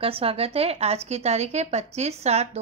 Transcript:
का स्वागत है। आज की तारीख है 25/7।